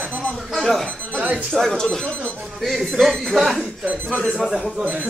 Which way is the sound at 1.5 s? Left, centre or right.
Centre.